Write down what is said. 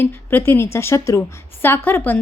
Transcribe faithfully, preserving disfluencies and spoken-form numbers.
प्रथिनेचा शत्रू. साखर पण.